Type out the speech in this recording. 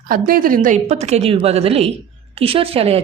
15ರಿಂದ 20 KG ವಿಭಾಗದಲ್ಲಿ ಕಿಶೋರ್ ಶಾಲೆಯ.